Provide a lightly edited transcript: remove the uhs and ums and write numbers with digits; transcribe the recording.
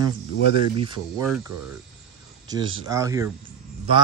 Whether it be for work or just out here.